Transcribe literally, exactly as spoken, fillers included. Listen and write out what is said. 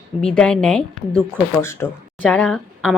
বিদায় নেয় দুঃখ কষ্ট। যারা।